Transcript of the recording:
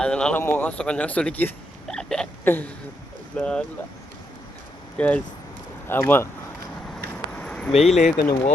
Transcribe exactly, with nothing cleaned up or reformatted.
அதனால முகம் கொஞ்சம் சுளிக்குது. ஆமாம், வெயில் கொஞ்சம்.